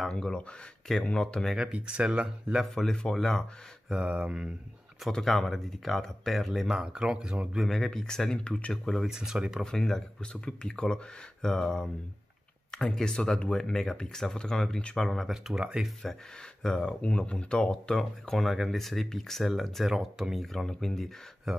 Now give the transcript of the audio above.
Angolo che è un 8 megapixel, la fotocamera dedicata per le macro che sono 2 megapixel, in più c'è quello del sensore di profondità che è questo più piccolo, anch'esso da 2 megapixel. La fotocamera principale ha un'apertura f 1.8 con una grandezza dei pixel 0,8 micron, quindi.